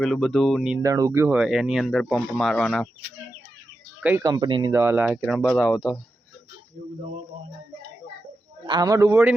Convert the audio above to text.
પેલું બધું નીંદણ ઉગ્યું હોય એની અંદર પંપ મારવાના. કઈ કંપનીની દવા લાવે કિરણ, બતાવો તો. આમાં ડુબોડી.